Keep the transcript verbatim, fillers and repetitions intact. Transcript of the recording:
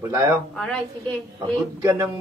Tayo? Alright, sige. Pagod ka ng.